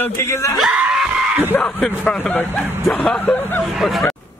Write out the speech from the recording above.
Kick his ass. Not in front of the dog. Okay.